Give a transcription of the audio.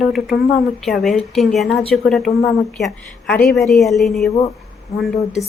ತುಂಬ ಮುಖ್ಯ. ವೆಲ್ಟಿಂಗ್ ಎನರ್ಜಿ ಕೂಡ ತುಂಬ ಮುಖ್ಯ. ಹರಿಬರಿಯಲ್ಲಿ ನೀವು ಒಂದು.